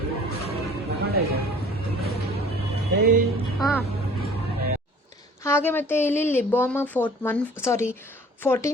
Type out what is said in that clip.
ಹಾಂ, ಹಾಗೆ ಮತ್ತು ಇಲ್ಲಿ lip balm 4 1, sorry, 14.